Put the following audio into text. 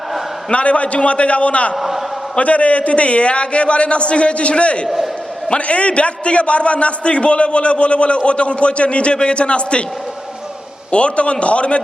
না রে ভাই জুমাতে যাব না। বলছে রে তুই তো একেবারে নাস্তিক হয়েছিস রে। মানে এই ব্যক্তিকে বারবার নাস্তিক বলে বলে বলে বলে ও তখন কইছে নিজে পেয়েছে নাস্তিক। ওর তখন ধর্মের।